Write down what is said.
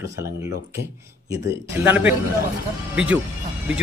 സ്ഥലങ്ങളിലൊക്കെ ഇത് എന്താണ് പേര്? ബിജു. ബിജു.